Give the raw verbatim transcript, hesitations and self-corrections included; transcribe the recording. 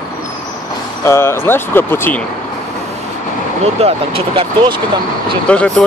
Uh, знаешь, что такое poutine? Ну да, там что-то картошка, там что-то. Тоже это.